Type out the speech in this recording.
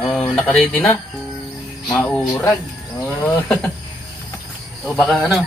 Oh, naka-ready na. Maurag. Oh. Oh, baka ano.